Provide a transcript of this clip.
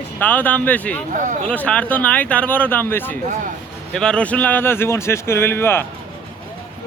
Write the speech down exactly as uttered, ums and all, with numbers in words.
তাও দাম বেশি। বলো সার তো নাই, তারপরও দাম বেশি। এবার রসুন লাগাতে জীবন শেষ করে ফেলবি বা।